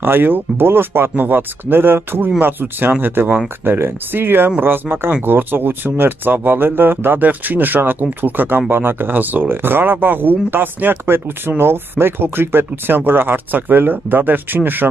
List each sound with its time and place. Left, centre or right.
0.0 s speech: right